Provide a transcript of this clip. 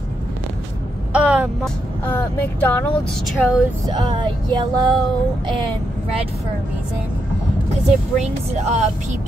McDonald's chose yellow and red for a reason, because it brings people.